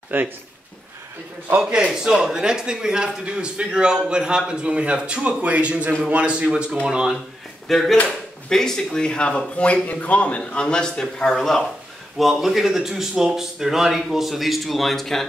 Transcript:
Thanks. Okay, so the next thing we have to do is figure out what happens when we have two equations and we want to see what's going on. They're going to basically have a point in common unless they're parallel. Well, looking at the two slopes, they're not equal, so these two lines can't